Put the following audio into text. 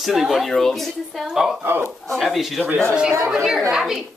Silly 1-year-olds. Give it to Stella. Oh, Abby, she's over here. She's over here, Abby.